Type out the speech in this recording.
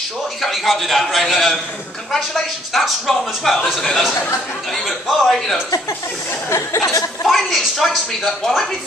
Sure, you can't do that, right? Congratulations, that's wrong as well, isn't it? That's, you go, bye, you know. And finally, it strikes me that while I've been